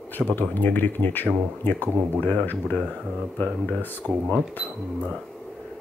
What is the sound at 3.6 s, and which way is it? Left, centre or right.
Speech, left.